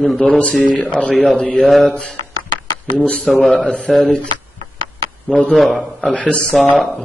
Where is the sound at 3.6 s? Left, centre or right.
Left.